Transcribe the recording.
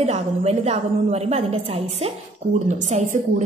വലുതാകുന്നു എന്ന് പറയുമ്പോൾ അതിന്റെ സൈസ് കൂടുന്നു. സൈസ്.